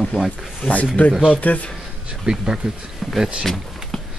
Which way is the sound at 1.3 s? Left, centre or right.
Left.